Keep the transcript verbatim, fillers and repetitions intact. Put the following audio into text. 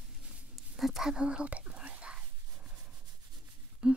Let's have a little bit more of that.